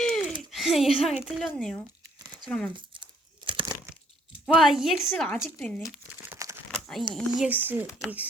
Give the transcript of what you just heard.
예상이 틀렸네요. 잠깐만. 와, EX가 아직도 있네. 아, EX, X.